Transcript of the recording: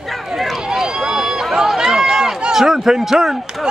Turn, Peyton, turn.